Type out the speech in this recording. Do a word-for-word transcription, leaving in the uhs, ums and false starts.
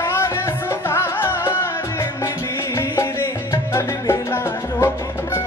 सुतार मिली रे अलबेला जोगी।